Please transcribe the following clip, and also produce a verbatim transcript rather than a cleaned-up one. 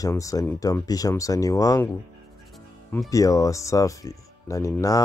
Nitampisha msanii wangu mpya wa Wasafi na.